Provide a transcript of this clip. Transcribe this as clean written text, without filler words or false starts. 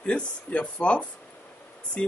Is f of c.